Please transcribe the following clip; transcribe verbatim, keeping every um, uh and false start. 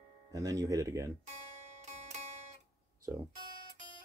And then you hit it again. So.